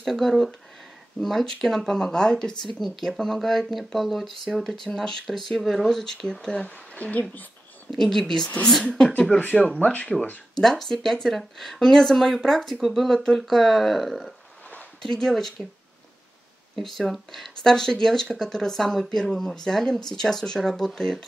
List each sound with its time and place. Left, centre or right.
0.0 s speech: centre
6.6 s a woman's voice: left
7.9 s speech: centre
9.4 s speech: left
10.6 s speech: centre
16.7 s speech: centre